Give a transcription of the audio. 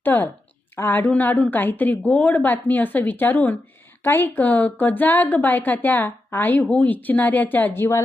तर आडून आडून काहीतरी गोड बातमी असं विचारून काही कजाग बायका त्या आई होऊ इच्छिणाऱ्याच्या जीवाला.